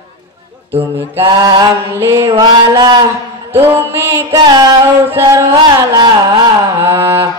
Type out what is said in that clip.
তুমি কামলিওয়ালা, তুমি কাউসারওয়ালা।